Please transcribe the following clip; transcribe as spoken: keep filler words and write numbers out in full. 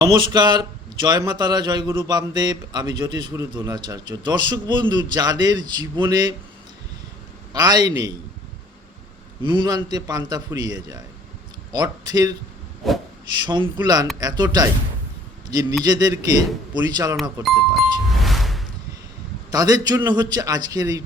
নমস্কার, জয় মাতারা, জয় গুরু বামদেব। আমি জ্যোতিষগুরু দ্রোণাচার্য। দর্শক বন্ধু, যাদের জীবনে আয় নেই, নুন আনতে পান্তা ফুরিয়ে যায়, অর্থের সংকুলান এতটাই যে নিজেদেরকে পরিচালনা করতে পারছে না, তাদের জন্য হচ্ছে আজকের এই।